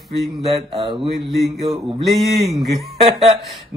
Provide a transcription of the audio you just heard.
Thing that are willing, oubliing.